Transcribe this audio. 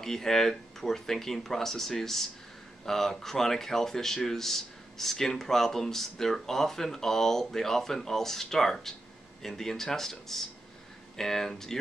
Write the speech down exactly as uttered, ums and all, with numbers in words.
Head, poor thinking processes, uh, chronic health issues, skin problems. They're often all, they often all start in the intestines. And